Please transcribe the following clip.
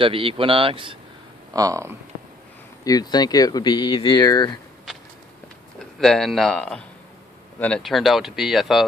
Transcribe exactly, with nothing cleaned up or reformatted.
Chevy Equinox. Um, you'd think it would be easier than uh, than it turned out to be. I thought.